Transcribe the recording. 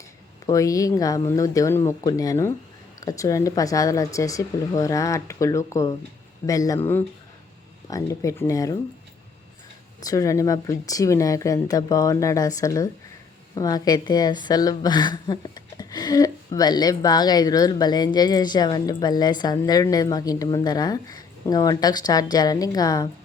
పోయి ఇంకా ముందు దేవుని మొక్కున్నాను. ఇంకా చూడండి, ప్రసాదాలు వచ్చేసి పులిహోర, అటుకులు, బెల్లము అన్నీ పెట్టినారు. చూడండి, మా బుజ్జి వినాయకుడు ఎంత బాగున్నాడు అసలు. మాకైతే అసలు భలే బాగా 5 రోజులు భలే ఎంజాయ్ చేసామండి. భలే సందడి ఉండేది మాకు ఇంటి ముందర. ఇంకా వంటకు స్టార్ట్ చేయాలండి. ఇంకా.